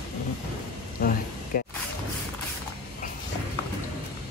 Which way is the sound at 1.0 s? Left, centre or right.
Left.